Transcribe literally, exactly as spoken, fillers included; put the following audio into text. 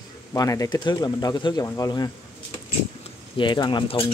Bo này để kích thước là mình đo kích thước cho bạn coi luôn ha. Về các bạn làm thùng.